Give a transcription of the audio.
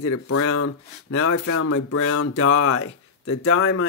Did it brown. Now I found my brown dye. The dye my